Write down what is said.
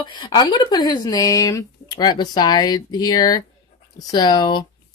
I'm going to put his name right beside here. So.